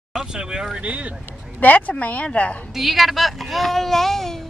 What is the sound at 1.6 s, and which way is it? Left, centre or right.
Speech, left.